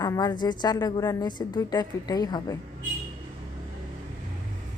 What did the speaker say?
আমার যে চালের গুঁড়া নিয়েছি দুইটা পিঠাই হবে।